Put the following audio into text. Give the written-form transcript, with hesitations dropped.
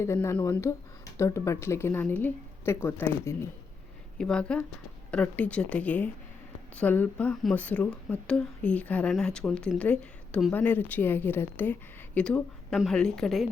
ಇದನ್ನು ನಾನು ಒಂದು ದೊಡ್ಡ ಬಟ್ಲಿಗೆ ನಾನಿಲ್ಲಿ ತೆಕ್ಕೋತಾ ಇದ್ದೀನಿ. ಇವಾಗ ರೊಟ್ಟಿ ಜೊತೆಗೆ ಸ್ವಲ್ಪ ಮೊಸರು ಮತ್ತು ಈ ಖಾರನ ಹಚ್ಕೊಂಡು ತಿಂದರೆ ತುಂಬಾ ರುಚಿಯಾಗಿರುತ್ತೆ. ಇದು ನಮ್ಮ ಹಳ್ಳಿ ಕಡೆ.